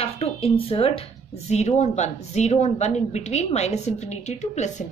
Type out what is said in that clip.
Have to insert 0 and 1, 0 and 1 in between minus infinity to plus infinity.